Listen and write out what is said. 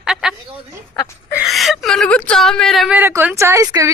मैंने को चा मेरा, मेरा कौन चा, इसका भी।